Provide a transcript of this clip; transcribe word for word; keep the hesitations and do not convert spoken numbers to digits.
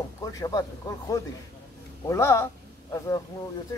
כל שבת וכל חודש עולה, אז אנחנו יוצא.